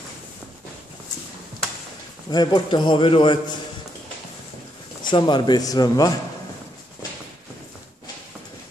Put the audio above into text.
Och här borta har vi då ett samarbetsrum, va?